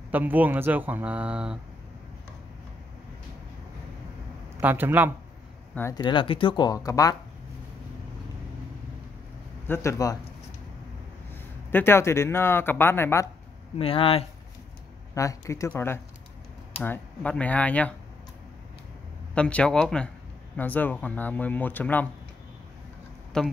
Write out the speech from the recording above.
Tâm vuông nó rơi khoảng là 8.5. Đấy, thì đấy là kích thước của cặp bát. Rất tuyệt vời. Tiếp theo thì đến cặp bát này, bát 12. Đây, kích thước của nó đây. Đấy, bát 12 nhá. Tâm chéo của ốc này nó rơi vào khoảng là 11.5. Tâm